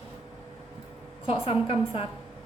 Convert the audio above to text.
เคราะห์ซ้ำกรรมซัด